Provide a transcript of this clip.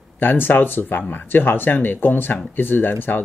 燃烧脂肪嘛，就好像你工厂一直燃烧。